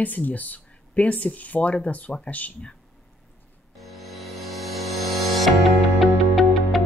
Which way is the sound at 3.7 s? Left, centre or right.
Centre.